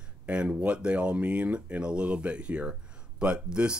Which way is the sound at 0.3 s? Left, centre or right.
Right.